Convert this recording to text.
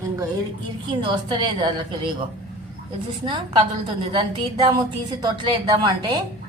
ఇంకో ఇరికింది, వస్తలేదు. అందులోకి ఇగో ఇది చూసినా కదులుతుంది. దాన్ని తీద్దాము, తీసి తొట్లేద్దామంటే.